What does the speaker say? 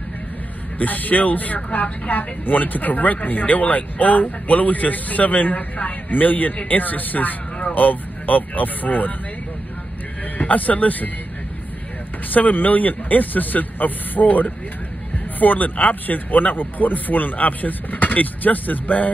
The shills wanted to correct me. They were like, oh, well, it was just 7 million instances of fraud. I said, listen, 7 million instances of fraud, fraudulent options, or not reporting fraudulent options is just as bad.